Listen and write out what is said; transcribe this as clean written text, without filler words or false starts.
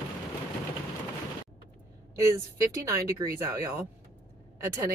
It is 59 degrees out, y'all, at 10